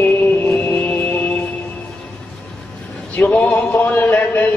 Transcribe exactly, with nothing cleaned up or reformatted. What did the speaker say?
صراط الذين.